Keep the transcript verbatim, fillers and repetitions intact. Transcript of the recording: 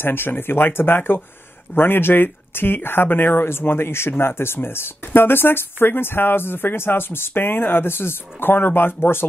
Attention. If you like tobacco, Rania J Tea Habanero is one that you should not dismiss. Now, this next fragrance house is a fragrance house from Spain. Uh, this is Carner Barcelona.